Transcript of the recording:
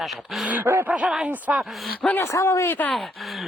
Proszę Państwa, no niesamowite!